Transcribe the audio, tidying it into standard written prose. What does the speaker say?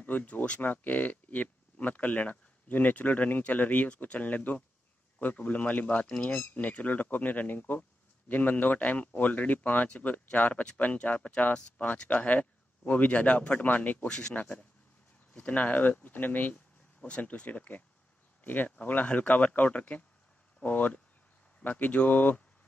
तो जोश में आके ये मत कर लेना। जो नेचुरल रनिंग चल रही है उसको चलने दो, कोई प्रॉब्लम वाली बात नहीं है। नेचुरल रखो अपनी रनिंग को। जिन बंदों का टाइम ऑलरेडी 5, 4:55, 4:50, 5 का है, वो भी ज़्यादा एफर्ट मारने की कोशिश ना करें, जितना है उतने में ही वो संतुष्टि रखें, ठीक है। अपना हल्का वर्कआउट रखें। और बाकी जो।